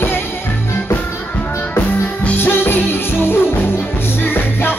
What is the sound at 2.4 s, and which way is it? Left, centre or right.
Music, left.